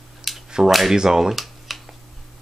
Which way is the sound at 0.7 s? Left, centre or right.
Centre.